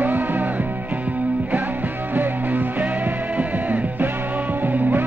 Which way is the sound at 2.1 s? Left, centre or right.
Right.